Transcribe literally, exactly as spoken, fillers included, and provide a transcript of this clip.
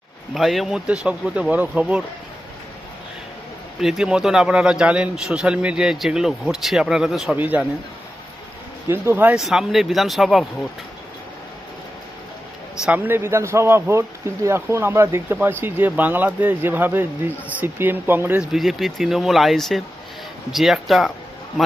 ভাই, এই মুহূর্তে সবচেয়ে বড় খবর, রীতিমতন আপনারা জানেন, সোশ্যাল মিডিয়ায় যেগুলো ঘটছে আপনারা তো সবই জানেন। কিন্তু ভাই, সামনে বিধানসভা ভোট, সামনে বিধানসভা ভোট, কিন্তু এখন আমরা দেখতে পাচ্ছি যে বাংলাতে যেভাবে CPM, Congress, BJP, Trinamool, ISF যে একটা।